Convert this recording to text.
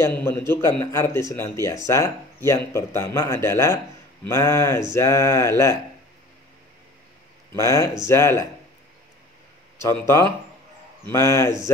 Yang menunjukkan arti senantiasa, yang pertama adalah mazala. Mazala. Contoh,